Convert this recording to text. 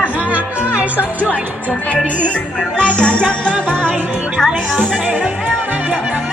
หากได้สนช่วยส่งไอดีไล่กะจับมาใหม่อะไรเอาได้แล้วมาเที่ยว